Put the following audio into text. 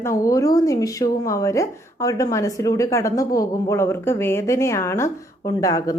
ഓരോ നിമിഷവും അവർ അവരുടെ മനസ്സിലൂടെ കടന്നു പോകുമ്പോൾ അവർക്ക് വേദനയാണ് ഉണ്ടാകുന്നത്.